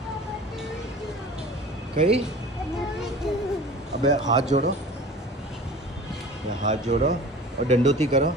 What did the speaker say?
कई? अबे हाथ जोड़ो, हाथ जोड़ो और डंडोती करो।